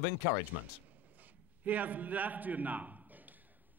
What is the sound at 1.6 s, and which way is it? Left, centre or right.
A man's voice, right.